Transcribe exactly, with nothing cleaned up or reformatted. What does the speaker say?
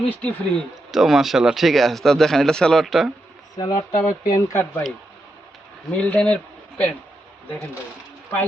মিষ্টি ফ্রি। তো মাশাআল্লাহ, ঠিক আছে। তা দেখেন এটা সালোয়ারটা। সালোয়ারটা ভাই প্যান কাট ভাই, মিল্টনের প্যান্ট দেখেন ভাই।